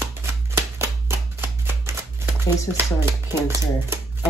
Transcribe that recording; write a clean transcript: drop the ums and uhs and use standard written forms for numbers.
Ace of Swords, Cancer.